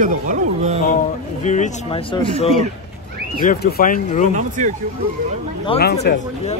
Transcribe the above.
We reach Mysore, so we have to find room. Nangtsel.